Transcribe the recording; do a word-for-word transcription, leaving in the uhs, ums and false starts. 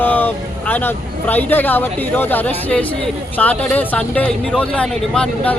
ఆయన ఫ్రైడే కాబట్టి ఈరోజు అరెస్ట్ చేసి సాటర్డే, సండే ఇన్ని రోజులు ఆయన రిమాండ్ ఉండాలి.